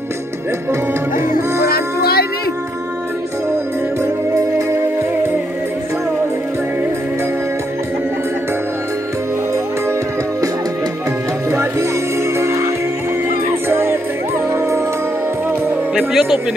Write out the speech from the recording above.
Orang tua ini. Klip YouTube ini.